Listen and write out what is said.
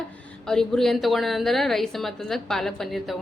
ಅವ್ರಿಬ್ರು ಏನು ತೊಗೊಂಡಂದ್ರೆ ರೈಸ್ ಮತ್ತಂದ್ರೆ ಪಾಲಕ್ ಪನ್ನೀರ್.